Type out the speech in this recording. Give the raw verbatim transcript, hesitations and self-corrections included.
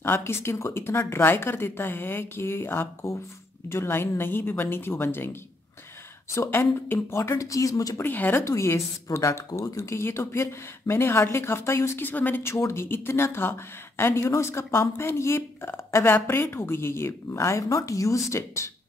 आपकी स्किन को इतना ड्राई कर देता है कि आपको जो लाइन नहीं भी बननी थी वो बन जाएंगी। So and important चीज़, मुझे बड़ी हैरत हुई है इस प्रोडक्ट को, क्योंकि ये तो फिर मैंने हार्डली एक हफ्ता यूज़ की, इसमें मैंने छोड़ दी, इतना था। And you know इसका पंप है, ये एवेपरेट हो गई है, ये I have not used it.